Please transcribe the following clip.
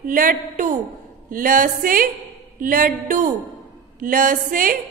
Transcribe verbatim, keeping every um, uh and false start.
लट्टू, ल से लड्डू, ल से।